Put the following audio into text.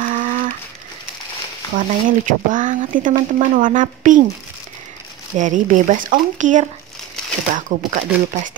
Warnanya lucu banget nih teman-teman, warna pink. Dari bebas ongkir. Coba aku buka dulu.